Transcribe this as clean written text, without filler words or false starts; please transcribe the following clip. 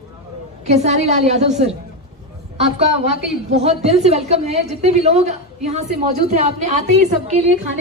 Khesari Lal Yadav sir, आपका वाकई बहुत दिल से welcome है। जितने भी लोग यहाँ से मौजूद हैं, आपने आते ही सबके लिए खाने।